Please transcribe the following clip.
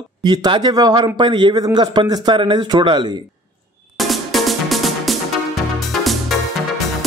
ఈ తాజా వ్యవహారంపైన ఏ విధంగా స్పందిస్తారనేది చూడాలి.